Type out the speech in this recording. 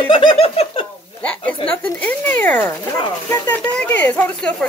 That is nothing in there. Look how fat that bag is. Hold it still for a